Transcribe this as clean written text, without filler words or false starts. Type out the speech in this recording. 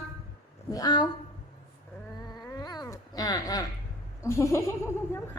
หรือเอา อ่ะ